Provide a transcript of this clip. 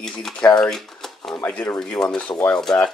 Easy to carry. I did a review on this a while back.